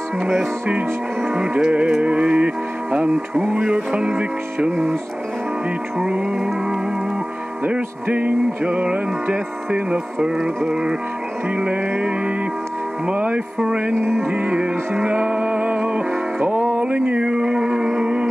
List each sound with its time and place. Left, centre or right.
0.2 s music: centre
6.0 s music: right
7.6 s music: right
10.7 s music: centre
11.5 s music: right
13.9 s music: right
14.3 s music: right
16.8 s a sound: right
17.2 s a sound: centre
17.8 s music: centre